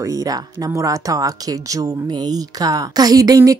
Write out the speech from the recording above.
Wĩra na mũrata wake Joe meika. Kahinda-inĩ.